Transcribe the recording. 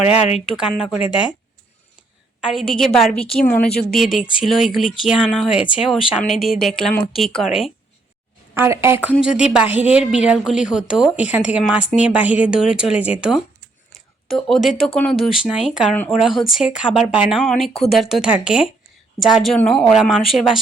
আর একটু কান্না করে দেয়। আর এদিকে বারবি কি মনোযোগ দিয়ে দেখছিল এগুলি কি আনা হয়েছে, ওর সামনে দিয়ে দেখলাম ও কী করে। আর এখন যদি বাহিরের বিড়ালগুলি হতো, এখান থেকে মাছ নিয়ে বাহিরে দৌড়ে চলে যেত। তো ওদের তো কোনো দোষ নাই, কারণ ওরা হচ্ছে খাবার পায় না, অনেক ক্ষুধার্ত থাকে, যার জন্য ওরা মানুষের বাসা।